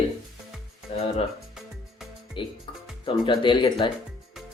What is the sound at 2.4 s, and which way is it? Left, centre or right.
Speech, left.